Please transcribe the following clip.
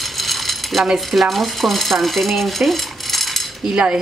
La mezclamos constantemente y la